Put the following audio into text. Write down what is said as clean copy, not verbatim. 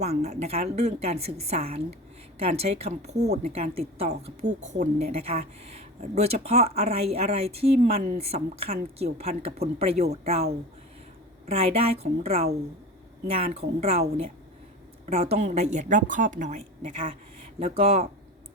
วังนะคะเรื่องการสื่อสาร การใช้คำพูดในการติดต่อกับผู้คนเนี่ยนะคะ โดยเฉพาะอะไรอะไรที่มันสำคัญเกี่ยวพันกับผลประโยชน์เรา รายได้ของเรา งานของเราเนี่ย เราต้องละเอียดรอบคอบหน่อยนะคะ แล้วก็